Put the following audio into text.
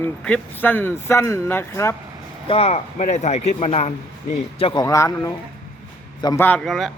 คลิปสั้นๆนะครับ ก็ไม่ได้ถ่ายคลิปมานาน นี่เจ้าของร้านนะสัมภาษณ์กันแล้ว